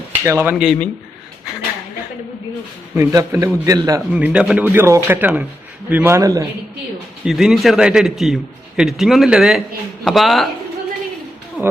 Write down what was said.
കിളവൻ gaming. നിന്റെ അപ്പന്റെ ബുദ്ധിയല്ല, നിന്റെ അപ്പന്റെ ബുദ്ധി റോക്കറ്റാണ്, വിമാനല്ല. ഇതിനി ചെറുതായിട്ട് എഡിറ്റ് ചെയ്യും. എഡിറ്റിംഗ് ഒന്നുമില്ല. അതെ, അപ്പൊ ആ.